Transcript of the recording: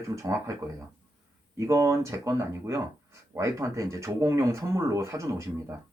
좀 정확할 거예요. 이건 제 건 아니고요. 와이프한테 이제 조공용 선물로 사준 옷입니다.